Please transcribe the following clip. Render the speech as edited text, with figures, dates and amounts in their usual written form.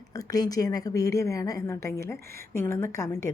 Clean ചെയ്യുന്നതൊക്കെ video വേണം എന്നുണ്ടെങ്കിൽ നിങ്ങളൊന്ന് കമൻറ്റ്.